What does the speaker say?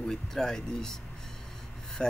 We try this.